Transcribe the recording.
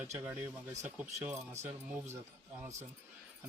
गाडयो म्हाका दिसता खुबश्यो हांगासर मूव जातात हांगासून.